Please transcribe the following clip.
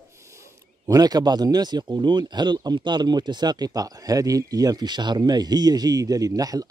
هناك بعض الناس يقولون هل الأمطار المتساقطة هذه الأيام في شهر ماي هي جيدة للنحل؟